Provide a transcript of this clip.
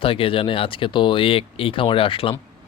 কে জানে। আজকে তো এই খামারে আসলাম।